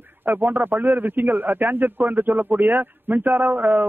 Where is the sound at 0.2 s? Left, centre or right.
Right.